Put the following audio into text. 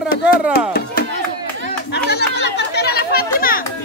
Corra, corra.